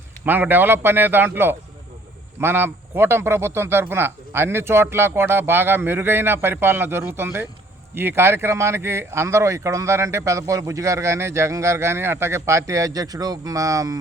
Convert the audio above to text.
మనకు డెవలప్ అనే దాంట్లో మన కూటమి ప్రభుత్వం తరఫున అన్ని చోట్ల కూడా బాగా మెరుగైన పరిపాలన జరుగుతుంది. ఈ కార్యక్రమానికి అందరూ ఇక్కడ ఉన్నారంటే పెదపోలు బుజ్జి గారు కానీ, జగన్ గారు కానీ, అట్లాగే పార్టీ అధ్యక్షుడు.